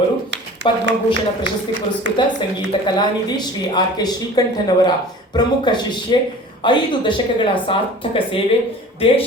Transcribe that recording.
ಅವರು ಪದ್ಮಭೂಷಣ ಪ್ರಶಸ್ತಿ ಪುರಸ್ಕೃತ ಸಂಗೀತ ಕಲಾನಿಧಿ ಶ್ರೀ RK Srikantan ಅವರ ಪ್ರಮುಖ ಶಿಷ್ಯೆ. 5 ದಶಕಗಳ ಸಾರ್ಥಕ ಸೇವೆ, ದೇಶ.